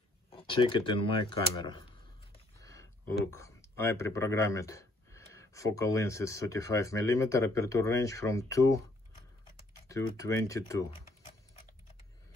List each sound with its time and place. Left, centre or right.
0.3 s speech: centre
2.6 s a sound: centre
3.3 s speech: centre
9.8 s speech: centre